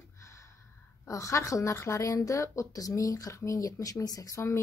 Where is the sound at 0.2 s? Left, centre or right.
Left.